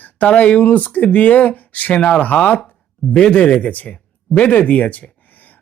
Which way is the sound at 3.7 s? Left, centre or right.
Left.